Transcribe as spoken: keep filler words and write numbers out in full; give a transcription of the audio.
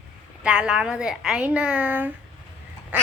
তাহলে আমাদের আয়না।